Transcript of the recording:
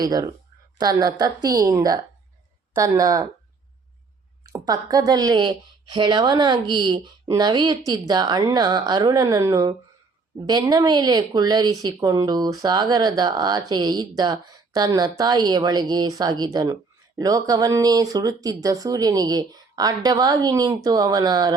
ತನ್ನ ತತ್ತಿಯಿಂದ ತನ್ನ ಪಕ್ಕದಲ್ಲೇ ಹೆಳವನಾಗಿ ನವೆಯುತ್ತಿದ್ದ ಅಣ್ಣ ಅರುಣನನ್ನು ಬೆನ್ನ ಮೇಲೆ ಕುಳ್ಳರಿಸಿಕೊಂಡು ಸಾಗರದ ಆಚೆಯ ಇದ್ದ ತನ್ನ ತಾಯಿಯ ಬಳಿಗೆ ಸಾಗಿದನು. ಲೋಕವನ್ನೇ ಸುಡುತ್ತಿದ್ದ ಸೂರ್ಯನಿಗೆ ಅಡ್ಡವಾಗಿ ನಿಂತು ಅವನ.